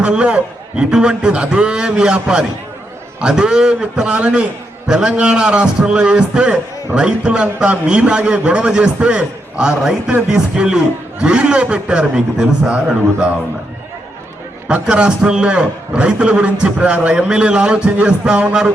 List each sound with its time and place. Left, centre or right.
0.0 s a man's voice: centre
14.7 s a man's voice: centre